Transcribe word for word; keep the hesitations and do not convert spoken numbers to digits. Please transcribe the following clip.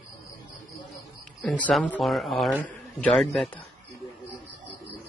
And some for our jarred betta.